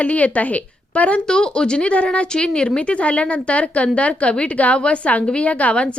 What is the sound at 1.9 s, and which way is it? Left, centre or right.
A woman's voice, left.